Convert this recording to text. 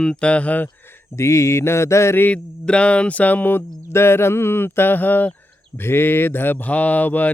दीनदरिद्रान् समुद्धरन्तः भेदभाव.